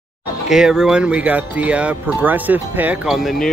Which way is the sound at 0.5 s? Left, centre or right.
Centre.